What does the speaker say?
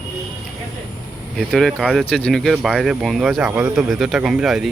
ভেতরে কাজ হচ্ছে ঝিনুকের, বাইরে বন্ধ আছে আপাতত, ভেতরটা কমপ্লিট। আর এদিকে।